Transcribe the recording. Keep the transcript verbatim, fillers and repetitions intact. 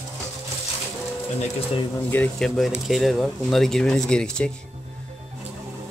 Örnek göstermem gereken böyle keyler var. Bunları girmeniz gerekecek.